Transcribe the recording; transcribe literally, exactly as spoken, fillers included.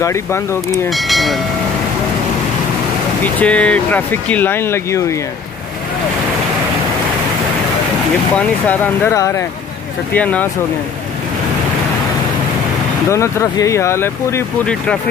गाड़ी बंद हो गई है, पीछे ट्रैफिक की लाइन लगी हुई है। ये पानी सारा अंदर आ रहा है, सत्यानाश हो गए हैं। दोनों तरफ यही हाल है, पूरी पूरी ट्रैफिक।